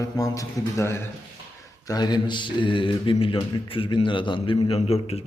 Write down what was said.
Mantıklı bir daire. Dairemiz 1 milyon 300 bin liradan 1 milyon 400.